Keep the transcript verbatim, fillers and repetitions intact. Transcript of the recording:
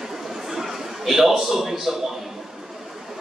It also brings upon you.